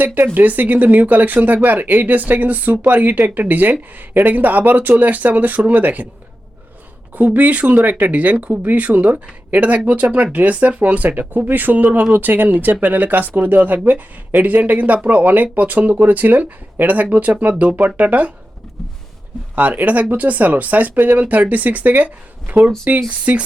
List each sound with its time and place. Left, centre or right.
0.0 s speech: right
7.2 s speech: right
19.5 s speech: right